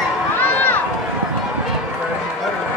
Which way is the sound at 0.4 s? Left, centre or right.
Left.